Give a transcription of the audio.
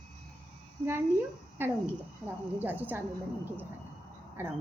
ગાંડીઓ, હેડો ઊંઘી જા, હેડો ઊંઘી જા. હજુ ચા નહીં બની, ઊંઘી જા, હેડો.